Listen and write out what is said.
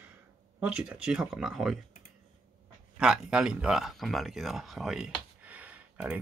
Logitech G Hub 咁難開。係，而家連咗啦，咁啊你見到佢可以有呢。